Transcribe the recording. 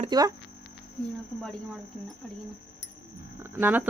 ಮಾಡ್ತೀವ? ನೀನು ತುಂಬ ಅಡುಗೆ ಮಾಡ್ಬೇಕು ಇನ್ನು ಅಡುಗೆನ. ನಾನು.